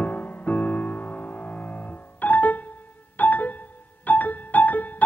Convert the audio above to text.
(no speech)